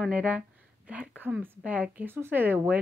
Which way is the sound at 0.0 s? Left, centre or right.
Centre.